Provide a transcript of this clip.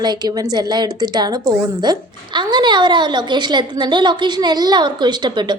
Equipments എല്ലാം എടുത്തിട്ടാണ് പോകുന്നത്. അങ്ങനെ അവർ ആ ലൊക്കേഷനിൽ എത്തുന്നുണ്ട്. ലൊക്കേഷൻ എല്ലാവർക്കും ഇഷ്ടപ്പെട്ടു.